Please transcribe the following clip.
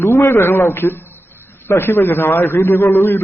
รู้แม้แต่เราคิด เราคิดว่าจะถวายผืนเดียวก็รู้อีก